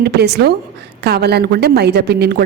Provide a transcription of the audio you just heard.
ప్లేస్లో కావాలనుకుంటే మైదా పిండిని కూడా.